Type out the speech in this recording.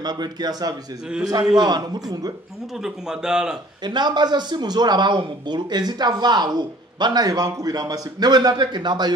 Margaret Care Services. Tusangibwa wano Mutundwe. Mutundwe ku madaala. Enamba z'essimu z'olabaawo mu bbulu ezitavaawo, bannaye bankubira amasimu ne bwe nateeka enamba.